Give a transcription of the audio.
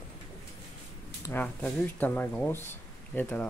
Ah, t'as vu, t'as ma grosse. Et t'as là.